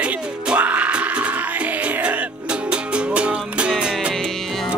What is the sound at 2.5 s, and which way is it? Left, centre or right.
Music, right.